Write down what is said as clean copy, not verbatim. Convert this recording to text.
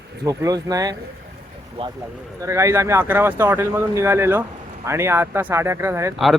झोपलोच नाही, वाट लागली. तर गाईज, आम्ही 11 वाजता हॉटेलमधून निघालेलो आणि आता 11:30 झाले.